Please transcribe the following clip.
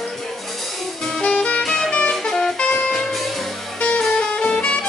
(no speech)